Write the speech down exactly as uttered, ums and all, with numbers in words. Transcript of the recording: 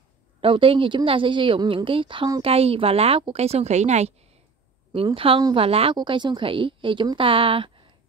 Đầu tiên thì chúng ta sẽ sử dụng những cái thân cây và lá của cây xương khỉ này. Những thân và lá của cây xương khỉ thì chúng ta